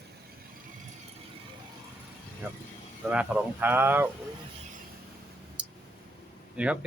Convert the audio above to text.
ครับเวลาถอดรองเท้า นี่ครับ